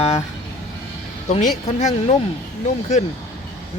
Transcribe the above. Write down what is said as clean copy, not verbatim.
ตรงนี้ค่อนข้างนุ่มนุ่มขึ้น